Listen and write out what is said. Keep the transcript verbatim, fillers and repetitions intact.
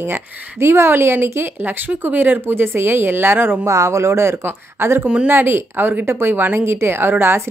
தீபாவளி அன்னைக்கு லக்ஷ்மி குபேரர் பூஜை செய்ய எல்லாரும் ரொம்ப ஆவலோடு இருக்கும். அதற்கு முன்னாடி அவர்கிட்ட போய் வணங்கிட்டு அவரோட ஆசி.